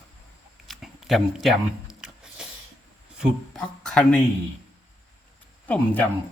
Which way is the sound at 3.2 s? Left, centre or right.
Centre.